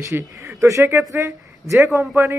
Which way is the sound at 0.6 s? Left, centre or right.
Right.